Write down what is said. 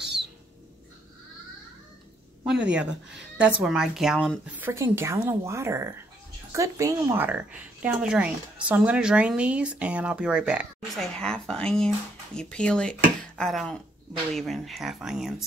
One or the other. That's where my gallon, freaking gallon of water, good bean water, down the drain. So I'm going to drain these and I'll be right back. You say half an onion, you peel it. I don't believe in half onions.